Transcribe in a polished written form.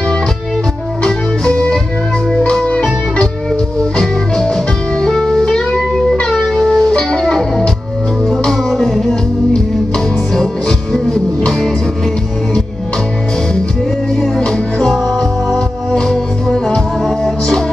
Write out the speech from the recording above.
Come on in, you've been so true to me. You're digging your claws when I.